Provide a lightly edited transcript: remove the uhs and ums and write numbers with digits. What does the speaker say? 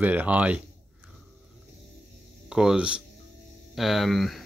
Very high, because